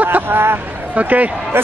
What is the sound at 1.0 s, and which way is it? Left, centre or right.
Speech, right.